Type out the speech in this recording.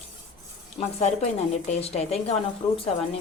మాకు సరిపోయిందండి టేస్ట్ అయితే. ఇంకా మనం ఫ్రూట్స్ అవన్నీ.